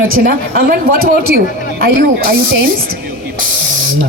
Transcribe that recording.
হচ্ছে না। Aman, what about you? Are you tensed? না।